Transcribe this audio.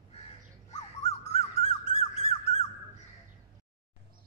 (no speech)